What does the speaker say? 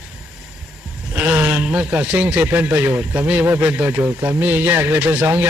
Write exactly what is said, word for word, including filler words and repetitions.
อ่ามันก็สิ่งที่เป็นประโยชน์ก็มีว่าเป็นประโยชน์ก็มีแยกเลยเป็นสอง